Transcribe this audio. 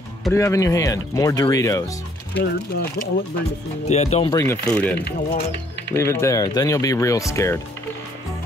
What do you have in your hand? More Doritos. I wouldn't bring the food in. Yeah, don't bring the food in. I don't want it. Leave it there. Then you'll be real scared.